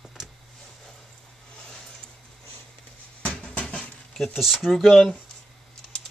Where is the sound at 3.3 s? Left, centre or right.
Centre.